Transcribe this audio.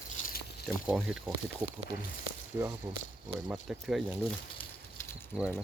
เตรียมของเห็ดของเห็ดครบครับผมเครือครับผมหน่วยมัดจักเครืออย่างด้วยนะ หน่วยมัน